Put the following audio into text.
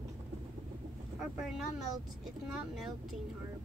Harper, not melt. It's not melting, Harper.